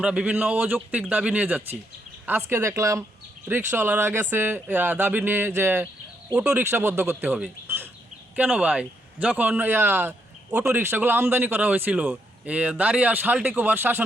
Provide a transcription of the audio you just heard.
আমরা বিভিন্ন অযৌক্তিক দাবি নিয়ে যাচ্ছি। আজকে দেখলাম রিক্সাওয়ালারা গেছে দাবি নিয়ে যে অটো রিক্সা বন্ধ করতে হবে। কেন ভাই? যখন অটো রিক্সাগুলো আমদানি করা হয়েছিল দাঁড়িয়া শালটিকোবার শাসন।